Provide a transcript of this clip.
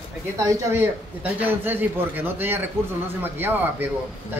Aquí esta bicha, mire, esta bicha don Ceci, porque no tenía recursos, no se maquillaba, pero esta